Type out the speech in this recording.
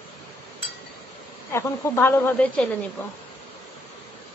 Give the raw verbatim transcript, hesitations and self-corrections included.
এখন খুব ভালোভাবে চেলে নিব।